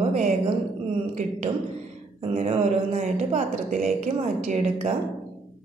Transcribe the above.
വേഗം കിട്ടും. അങ്ങനെ ഓരോന്നായിട്ട് പാത്രത്തിലേക്ക് മാറ്റിയെടുക്കാം.